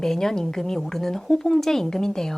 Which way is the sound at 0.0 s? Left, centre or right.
Centre.